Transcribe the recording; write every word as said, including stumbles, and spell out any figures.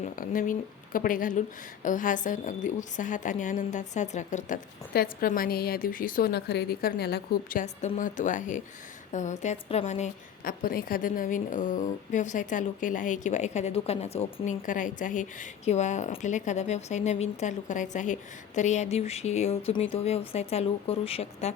नवीन कपडे घालून हा सण अगदी उत्साहात आणि आनंदात साजरा करतात. त्याचप्रमाणे या दिवशी सोनं खरेदी करण्याला खूप जास्त महत्त्व आहे. त्याचप्रमाणे आपण एखादं नवीन व्यवसाय चालू केला आहे किंवा एखाद्या दुकानाचं ओपनिंग करायचं आहे किंवा आपल्याला एखादा व्यवसाय नवीन चालू करायचा आहे, तर या दिवशी तुम्ही तो व्यवसाय चालू करू शकता.